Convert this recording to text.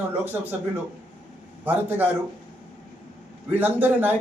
లోక్సభ సభ్యులు భరత్ గారు, వీళ్ళందరి.